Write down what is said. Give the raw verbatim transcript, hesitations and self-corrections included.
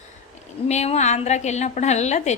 మేము ఆంధ్రాకి వెళ్ళినప్పుడల్లా.